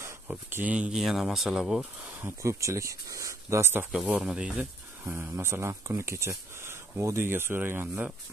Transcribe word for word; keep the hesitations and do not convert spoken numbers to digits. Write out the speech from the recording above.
Xo'p, keyingi yana masala bor. Ko'pchilik доставка bormi deydi. Masalan, kuni kecha Vodiyga so'raganda.